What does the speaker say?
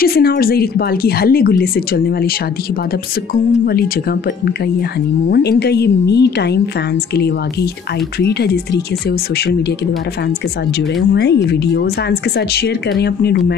सिन्हा और ज़हीर इकबाल की हल्ले गुल्ले से चलने वाली शादी के बाद अब सुकून वाली जगह पर इनका ये हनीमून, इनका ये me time fans के लिए वाकई एक आई ट्रीट है। जिस तरीके से वो सोशल मीडिया के द्वारा फैंस के साथ जुड़े हुए हैं, ये वीडियोस फैंस के साथ शेयर कर रहे हैं अपने।